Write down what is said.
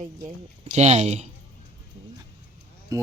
ગયા. ક્યાં?